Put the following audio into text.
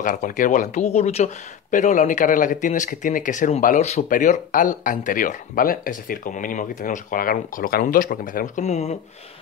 Cualquier bola en tu cucurucho, pero la única regla que tiene es que tiene que ser un valor superior al anterior, ¿vale? Es decir, como mínimo aquí tendremos que colocar un 2 porque empezaremos con un 1.